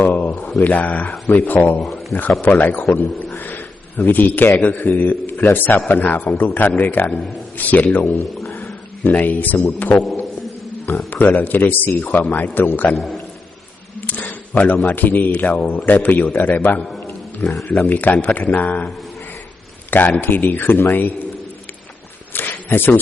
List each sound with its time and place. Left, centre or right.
0.0 s speech: left
1.8 s a sound: centre
2.4 s speech: left
9.0 s speech: left
11.1 s speech: left
12.9 s a man's voice: centre
14.1 s a sound: left
14.8 s speech: left
19.9 s speech: left
22.3 s a sound: left